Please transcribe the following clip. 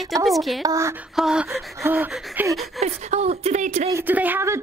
Hey, oh, do they have a?